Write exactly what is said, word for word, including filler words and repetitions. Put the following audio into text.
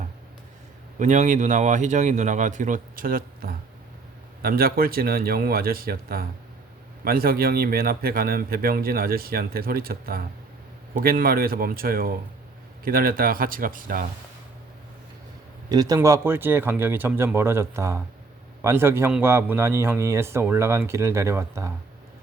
은영이 누나와 희정이 누나가 뒤로 처졌다. 남자 꼴찌는 영우 아저씨였다. 만석이 형이 맨 앞에 가는 배병진 아저씨한테 소리쳤다. 고갯마루에서 멈춰요. 기다렸다가 같이 갑시다. 일 등과 꼴찌의 간격이 점점 멀어졌다. 만석이 형과 문환이 형이 애써 올라간 길을 내려왔다.